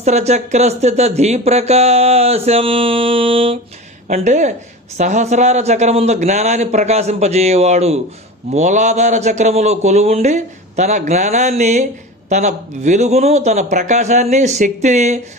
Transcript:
చక్రస్థిత ధీప్రకాశం అంటే సహస్రార చక్రముందు జ్ఞానాన్ని ప్రకాశింపజేయవాడు మూలాధార చక్రములో కొలువుండి తన జ్ఞానాన్ని, తన వెలుగును, తన ప్రకాశాన్ని, శక్తిని